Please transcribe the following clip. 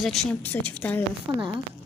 Zacznie psuć w telefonach.